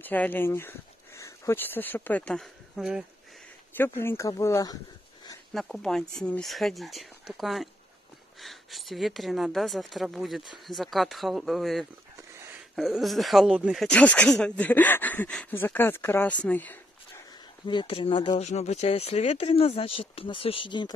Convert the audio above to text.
Олени. Хочется, чтобы это уже тепленько было, на Кубань с ними сходить. Только что ветрено, да, завтра будет закат холодный, хотел сказать, да? Закат красный. Ветрено должно быть. А если ветрено, значит, на следующий день.